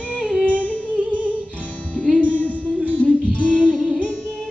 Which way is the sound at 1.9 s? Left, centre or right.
Left.